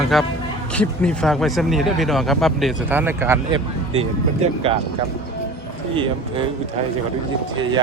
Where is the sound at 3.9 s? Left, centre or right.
Centre.